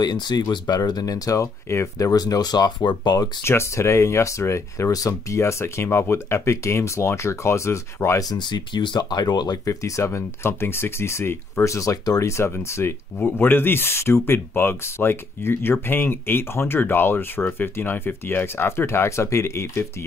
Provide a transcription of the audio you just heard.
Latency was better than Intel, if there was no software bugs. Just today and yesterday, there was some BS that came up with Epic Games Launcher causes Ryzen CPUs to idle at like 57 something 60C versus like 37C. What are these stupid bugs? Like, you're paying $800 for a 5950X. After tax, I paid $858.